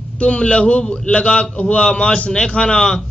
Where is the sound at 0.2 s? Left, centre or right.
Left.